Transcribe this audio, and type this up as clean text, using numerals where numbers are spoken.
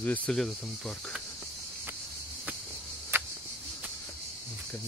200 лет этому парку.